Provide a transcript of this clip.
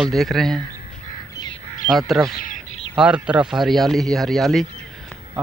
देख रहे हैं, हर तरफ हरियाली ही हरियाली।